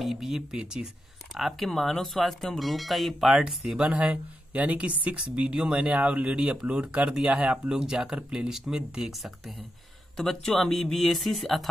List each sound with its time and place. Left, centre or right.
0.0 s a sound: centre
0.5 s speech: centre
1.3 s speech: centre
3.7 s speech: right
7.6 s speech: centre
10.1 s speech: centre